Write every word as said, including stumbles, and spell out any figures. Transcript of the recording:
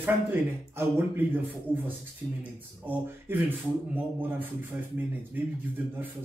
Front three, I won't play them for over sixty minutes or even for more, more than forty-five minutes. Maybe give them that first.